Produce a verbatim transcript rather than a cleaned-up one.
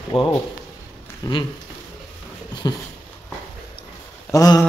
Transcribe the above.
Wow. Mm. Uh.